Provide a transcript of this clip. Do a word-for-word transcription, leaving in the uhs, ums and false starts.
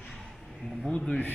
К будущему.